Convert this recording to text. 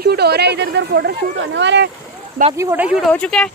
Shoot हो रहा है, इधर उधर फोटो शूट होने वाला है, बाकी फोटो शूट हो चुका है।